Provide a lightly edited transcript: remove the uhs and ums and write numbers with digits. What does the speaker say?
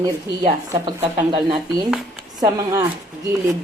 Enerhiya sa pagtatanggal natin sa mga gilid.